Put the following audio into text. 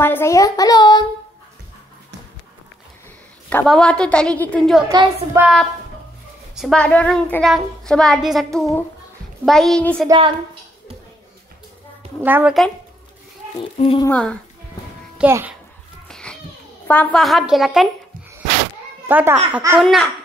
Saya Malong. Kat bawah tu tak boleh ditunjukkan sebab ada orang sedang, sebab ada satu bayi ni sedang, kenapa kan? Okey. Faham-faham je lah kan? Tahu tak? Aku nak.